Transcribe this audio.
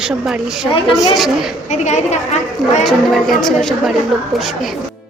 সব বাড়ির সব বসছে, লোকজন এবার গেছে, সব বাড়ির লোক বসবে।